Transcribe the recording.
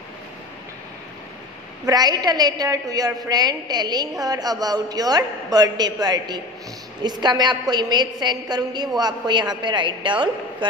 Write a letter to your friend telling her about your birthday party. इसका मैं आपको image send करूंगी, वो आपको यहाँ पे राइट डाउन कर।